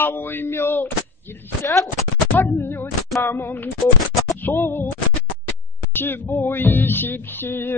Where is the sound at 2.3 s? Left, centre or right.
Left.